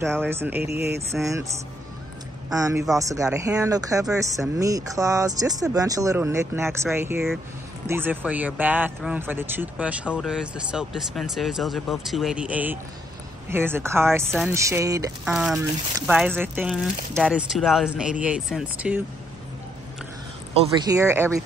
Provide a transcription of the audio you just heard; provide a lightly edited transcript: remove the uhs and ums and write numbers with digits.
$2.88. You've also got a handle cover, some meat claws, just a bunch of little knickknacks right here. These are for your bathroom, for the toothbrush holders, the soap dispensers. Those are both $2.88. Here's a car sunshade visor thing. That is $2.88 too. Over here, everything.